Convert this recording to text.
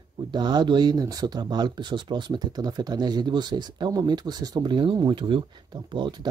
Cuidado aí, né, no seu trabalho, com pessoas próximas tentando afetar a energia de vocês. É um momento que vocês estão brilhando muito, viu? Então pode tentar.